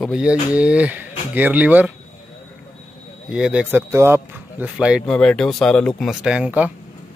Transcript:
तो भैया ये गियर लीवर ये देख सकते हो आप, जो फ्लाइट में बैठे हो, सारा लुक मस्टैंग का।